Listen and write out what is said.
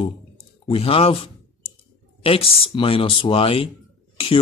We have x minus y cubed.